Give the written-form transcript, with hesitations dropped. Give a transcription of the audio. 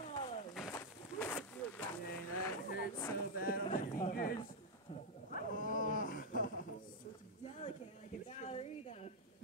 Dang, that hurts so bad on my fingers. Oh. Delicate like a ballerina.